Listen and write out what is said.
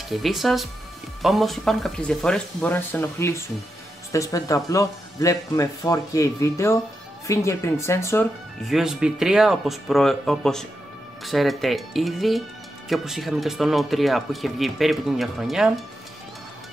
Συσκευή σας, όμως υπάρχουν κάποιες διαφορές που μπορούν να σας ενοχλήσουν. Στο S5 το απλό βλέπουμε 4K βίντεο, fingerprint sensor, USB 3 όπως ξέρετε ήδη και όπως είχαμε και στο Note 3 που είχε βγει περίπου την ίδια χρονιά.